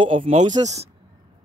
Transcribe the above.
Of Moses.